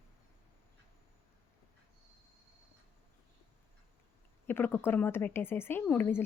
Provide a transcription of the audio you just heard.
ఇప్పుడు కుక్కర్ మూత పెట్టేసేసి 3 విజిల్స్.